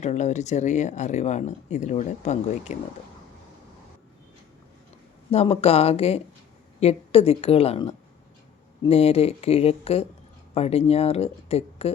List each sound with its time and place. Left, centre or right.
0.0 s speech: left
5.3 s speech: left